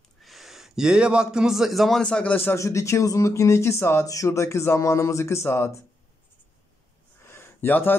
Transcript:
Y'ye baktığımız zaman ise arkadaşlar şu dikey uzunluk yine 2 saat. Şuradaki zamanımız 2 saat. Yatay